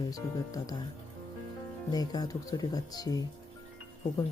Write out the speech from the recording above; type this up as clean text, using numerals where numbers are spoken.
속였도다. 내가 독수리같이 복음.